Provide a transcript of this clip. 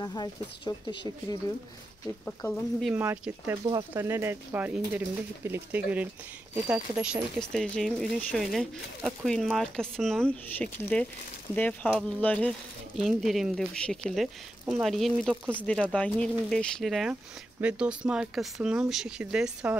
Herkese çok teşekkür ediyorum. Evet, bakalım bir markette bu hafta neler var indirimde, hep birlikte görelim. Evet arkadaşlar, ilk göstereceğim ürün şöyle Aquin markasının şu şekilde dev havluları indirimde bu şekilde. Bunlar 29 liradan 25 liraya ve Dost markasının bu şekilde.